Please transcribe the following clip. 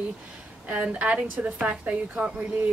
And adding to the fact that you can't really